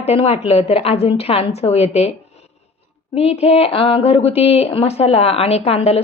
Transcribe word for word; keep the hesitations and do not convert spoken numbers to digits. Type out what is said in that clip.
वाटण वाटलं तर अजून छान चव येते. मी इथे घरगुती मसाला आणि कांदा.